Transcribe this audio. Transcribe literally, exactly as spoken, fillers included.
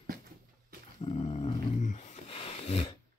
Um,